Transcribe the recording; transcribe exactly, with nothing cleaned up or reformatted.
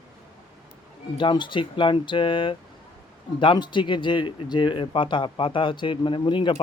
Drumstick plant, ড্রামস্টিকের যে যে পাতা পাতা হচ্ছে মানে মুরিঙ্গা।